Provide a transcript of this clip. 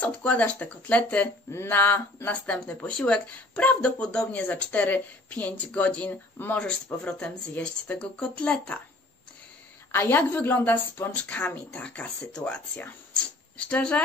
Odkładasz te kotlety na następny posiłek. Prawdopodobnie za 4-5 godzin możesz z powrotem zjeść tego kotleta. A jak wygląda z pączkami taka sytuacja? Szczerze?